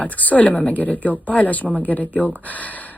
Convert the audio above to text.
Artık söylememe gerek yok, paylaşmama gerek yok.